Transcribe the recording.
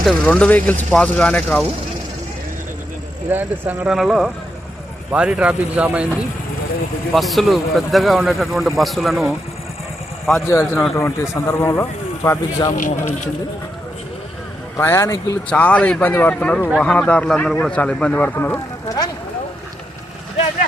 రెండు vehicles pass కానే కావు. ఇలాంటి సంఘటనలో భారీ ట్రాఫిక్ జామ్ అయింది. బస్సులు పెద్దగా ఉండేటటువంటి బస్సులను పాస్ చేయాల్సినటువంటి సందర్భంలో ట్రాఫిక్ జామ్ మోహరించింది. ప్రయాణికులు చాలా ఇబ్బంది పడుతున్నారు. వాహనదారులందరూ కూడా చాలా ఇబ్బంది పడుతున్నారు.